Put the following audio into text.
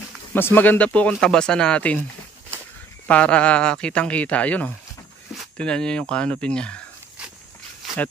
Mas maganda po kung tabasan natin para kitang-kita. Ayun oh. Tingnan niyo yung canopy niya.